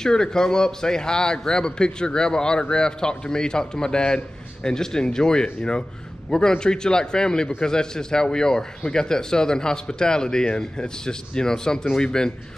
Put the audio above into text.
Sure to come up, say hi, grab a picture, grab an autograph, talk to me, talk to my dad, and just enjoy it, you know. We're going to treat you like family because that's just how we are. We got that Southern hospitality, and it's just, you know, something we've been